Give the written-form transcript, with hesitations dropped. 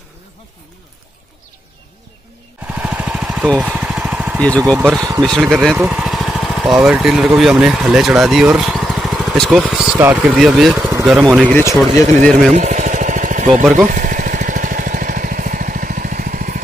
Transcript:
तो ये जो गोबर मिश्रण कर रहे हैं, तो पावर टिलर को भी हमने हले चढ़ा दी और इसको स्टार्ट कर दिया। अभी गर्म होने के लिए छोड़ दिया। इतनी देर में हम गोबर को।